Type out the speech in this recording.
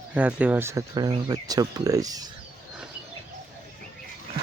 રાતે વરસાદ પડ્યો, ગજબ ગાઈસ.